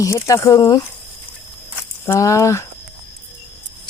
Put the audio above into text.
เห็ดตะเคิง ปลา